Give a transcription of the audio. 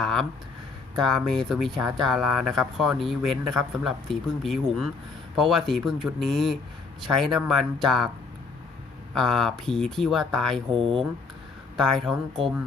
3 กาเมสุมิจฉาจารานะครับ ข้อนี้เว้นนะครับสำหรับสีพึ่งผีหุง เพราะว่าสีพึ่งชุดนี้ใช้น้ำมันจาก ผีที่ว่าตายโหง ตายท้องกลม